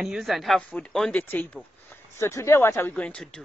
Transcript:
Use and have food on the table. So today, what are we going to do?